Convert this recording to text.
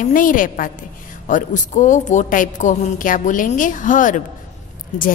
नहीं रह पाते, और उसको वो टाइप को हम क्या बोलेंगे? हर्ब।